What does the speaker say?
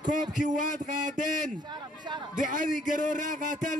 Koobkii waad qaadeen, ducadii garooraa qaataan.